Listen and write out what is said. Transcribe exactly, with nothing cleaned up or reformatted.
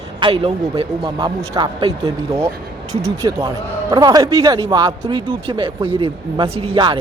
အဲ့လုံးကိုပဲအိုမာမာမုရှ်ကပိတ်သွင်းပြီးတော့နှစ် နှစ်ဖြစ်သွားတယ်ပထမပိုင်းပြီးခါနီးမှာသုံး နှစ်ဖြစ်မဲ့အခွင့်အရေးတွေမန်စီးတီးရတယ်။